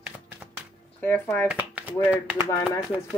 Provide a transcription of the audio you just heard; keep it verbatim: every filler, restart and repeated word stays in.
Clarify where Divine Masculine is.